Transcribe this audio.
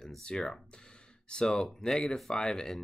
and 0. So negative 5 and